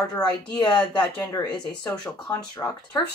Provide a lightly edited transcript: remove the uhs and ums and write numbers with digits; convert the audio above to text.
Larger idea that gender is a social construct. TERF.